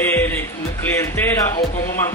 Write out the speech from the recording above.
clientela o cómo